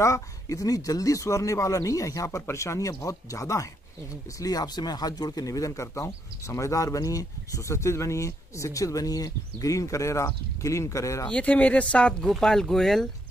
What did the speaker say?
इतनी जल्दी सुधरने वाला नहीं है, यहाँ पर परेशानियां बहुत ज्यादा हैं। इसलिए आपसे मैं हाथ जोड़ के निवेदन करता हूँ, समझदार बनिए, सुशिक्षित बनिए, शिक्षित बनिए, ग्रीन करेरा, क्लीन करेरा। ये थे मेरे साथ गोपाल गोयल।